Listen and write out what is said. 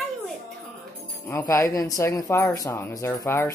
Song. Okay, then sing the fire song. Is there a fire